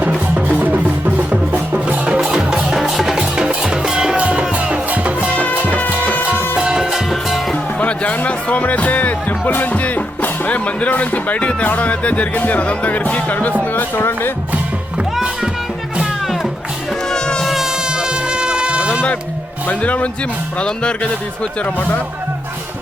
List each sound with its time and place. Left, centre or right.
0.0 s music: right
5.6 s music: left
6.3 s music: left
6.6 s music: centre
7.8 s music: left
9.4 s speech: left
16.2 s music: centre
17.1 s music: centre
17.4 s a sound: centre
19.6 s speech: left